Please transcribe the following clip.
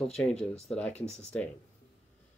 Changes that I can sustain.